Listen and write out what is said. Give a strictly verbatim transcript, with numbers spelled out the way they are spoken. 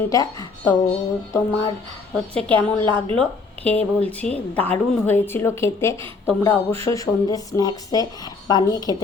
তো তোমার হচ্ছে কেমন লাগলো খেয়ে বলছি, দারুণ হয়েছিল খেতে। তোমরা অবশ্যই সন্ধ্যে স্ন্যাক্সে বানিয়ে খেতে।